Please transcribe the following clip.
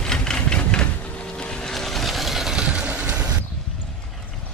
(no speech)